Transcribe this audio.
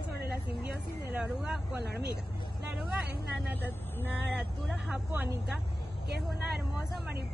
Sobre la simbiosis de la oruga con la hormiga. La oruga es la Naratura japónica, que es una hermosa mariposa.